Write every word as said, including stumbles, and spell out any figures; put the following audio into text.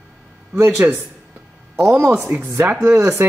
which is almost exactly the same.